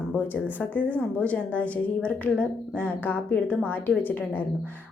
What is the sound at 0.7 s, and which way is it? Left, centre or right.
A woman's voice, left.